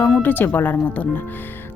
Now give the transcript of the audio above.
রং উঠেছে বলার মতন না।